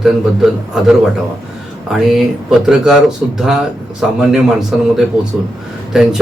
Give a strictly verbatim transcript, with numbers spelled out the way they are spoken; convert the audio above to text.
त्यांबद्दल आदर वाटावा आणि पत्रकारसुद्धा सामान्य माणसांमध्ये पोचून त्यांच्या.